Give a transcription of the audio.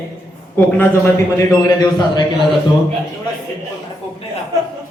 कोकणा जमातीमध्ये डोंगऱ्या देव साजरा केला जातो.